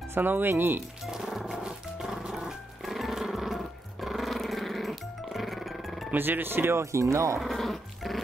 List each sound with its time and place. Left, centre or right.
0.1 s speech: right
1.0 s music: centre
6.1 s speech: right
6.8 s speech: right
7.3 s dog: centre